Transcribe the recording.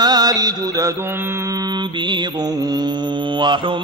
جدد بيض وحمر.